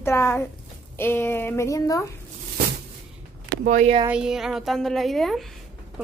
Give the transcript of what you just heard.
Mientras meriendo, voy a ir anotando la idea.